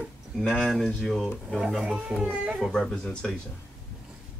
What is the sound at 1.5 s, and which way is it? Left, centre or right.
Speech, centre.